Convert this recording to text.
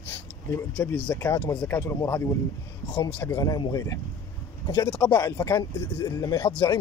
جبي الزكاة وما الزكاة والأمور هذه والخمس حق الغنائم وغيره. كان في عدة قبائل، فكان لما يحط زعيم.